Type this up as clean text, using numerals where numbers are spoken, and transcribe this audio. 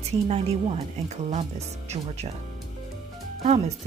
1891 in Columbus, Georgia. Thomas.